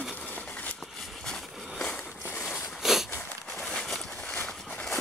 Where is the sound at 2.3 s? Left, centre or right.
Left.